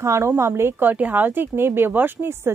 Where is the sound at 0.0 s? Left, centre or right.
Right.